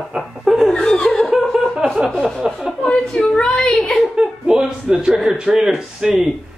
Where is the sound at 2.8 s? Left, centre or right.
Centre.